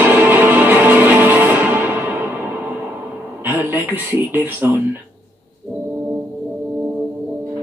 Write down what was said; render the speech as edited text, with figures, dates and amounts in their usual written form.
Her legacy lives on.